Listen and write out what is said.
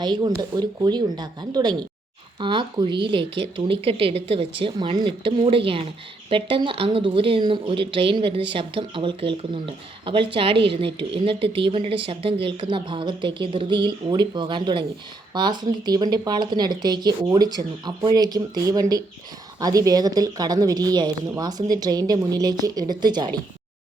കൈകൊണ്ട് ഒരു കുഴി ഉണ്ടാക്കാൻ തുടങ്ങി. ആ കുഴിയിലേക്ക് തുണിക്കെട്ട് എടുത്ത് വച്ച് മണ്ണിട്ട് മൂടുകയാണ്. പെട്ടെന്ന് അങ്ങ് ദൂരെ നിന്നും ഒരു ട്രെയിൻ വരുന്ന ശബ്ദം അവൾ കേൾക്കുന്നുണ്ട്. അവൾ ചാടി എഴുന്നേറ്റു. എന്നിട്ട് തീവണ്ടിയുടെ ശബ്ദം കേൾക്കുന്ന ഭാഗത്തേക്ക് ധൃതിയിൽ ഓടിപ്പോകാൻ തുടങ്ങി. വാസന്തി തീവണ്ടിപ്പാളത്തിനടുത്തേക്ക് ഓടിച്ചെന്നു. അപ്പോഴേക്കും തീവണ്ടി അതിവേഗത്തിൽ കടന്നു വരികയായിരുന്നു. വാസന്തി ട്രെയിനിന്റെ മുന്നിലേക്ക് എടുത്തു ചാടി.